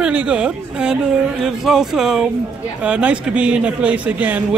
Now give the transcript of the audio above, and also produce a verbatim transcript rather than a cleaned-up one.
Really good, and uh, it's also uh, nice to be in a place again.